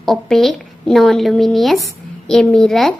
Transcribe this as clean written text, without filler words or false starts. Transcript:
Opaque, non-luminous, a mirror.